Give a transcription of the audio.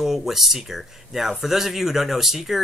With Seeker. Now, for those of you who don't know, Seeker